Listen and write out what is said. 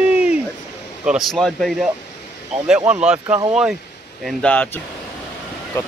Got a slide bait out on that one, live kahawai, and got